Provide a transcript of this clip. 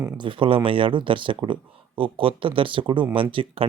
విఫలమయ్యాడు దర్శకుడు. ఓ కొత్త దర్శకుడు మంచి.